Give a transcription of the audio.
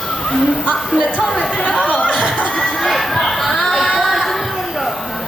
아, 근데 처음에 틀렸어.